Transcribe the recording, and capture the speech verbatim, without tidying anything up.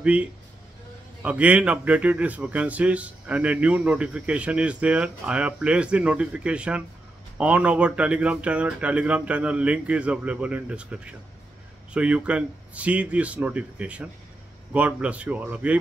Again updated its vacancies and a new notification is there. I have placed the notification on our Telegram channel. Telegram channel link is available in description. So you can see this notification. God bless you all. अब यही।